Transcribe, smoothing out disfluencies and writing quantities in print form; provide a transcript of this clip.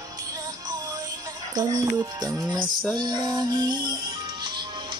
Kalutang nasa langit.